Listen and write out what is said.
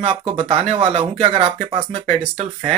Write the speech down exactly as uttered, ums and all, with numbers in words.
मैं आपको बताने वाला हूं कि अगर आपके पास में पेडिस्टल फैन।